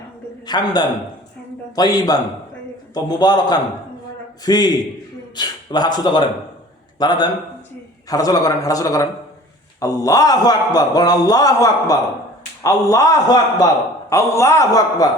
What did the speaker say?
হামদান তাইয়িবান মুবারাকান ফি। এবার হাত সোজা করেন, দাঁড়া দেন, হাঁটাচলা করেন, হাঁটাচলা করেন। আল্লাহু আকবার বলেন, আল্লাহু আকবার, আল্লাহু আকবার, আল্লাহু আকবার।